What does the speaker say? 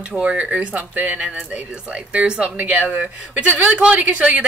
Tour or something, and then they just like threw something together, which is really cool. And he can show you.